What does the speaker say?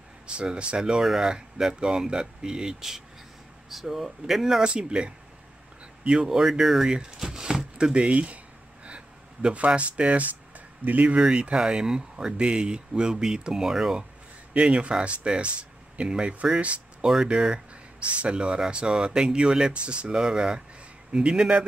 Sa zalora.com.ph. So, ganun lang kasimple. You order today, the fastest delivery time or day will be tomorrow. Yan yung fastest in my first order sa Zalora. So, thank you ulit sa Zalora. Hindi na natin